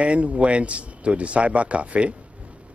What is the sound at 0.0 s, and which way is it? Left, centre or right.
Speech, right.